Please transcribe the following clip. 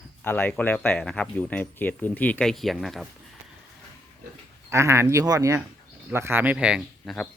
อะไรก็แล้วแต่นะครับ อยู่ในเขตพื้นที่ใกล้เคียงนะครับ อาหารยี่ห้อนี้ราคาไม่แพงนะครับ